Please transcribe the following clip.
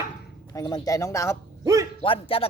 ให้กำลังใจน้องดาวครับ วันจันทร์